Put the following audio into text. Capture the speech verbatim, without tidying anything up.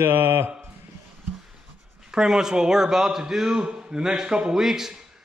Uh, pretty much what we're about to do in the next couple weeks.